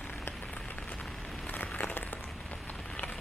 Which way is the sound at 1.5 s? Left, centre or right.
Left.